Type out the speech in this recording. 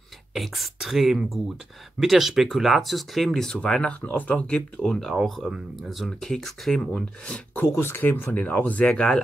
Extrem gut. Mit der Spekulatiuscreme, die es zu Weihnachten oft auch gibt und auch so eine Kekscreme und Kokoscreme von denen auch sehr geil.